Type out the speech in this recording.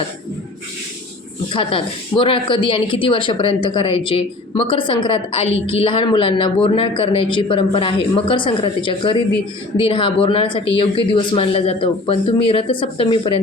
खातात. बोरनाळ कधी आणि किती वर्षापर्यंत करायचे? मकर संक्रांत आली की लहान मुलांना बोरनाळ करण्याची परंपरा आहे. मकर संक्रांतीच्या करी दिन हा बोरनाळासाठी योग्य दिवस मानला जातो. पण तुम्ही रथसप्तमीपर्यंत.